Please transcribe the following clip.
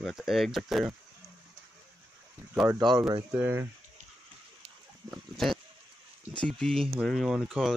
We got the eggs right there. Guard dog right there. Got the tent, teepee, whatever you want to call